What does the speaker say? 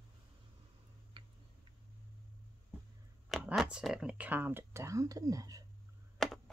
Well, that certainly calmed it down, didn't it?